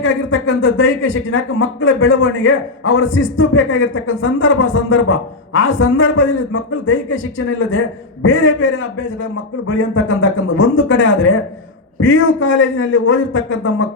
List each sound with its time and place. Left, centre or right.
0.0 s a man's voice: left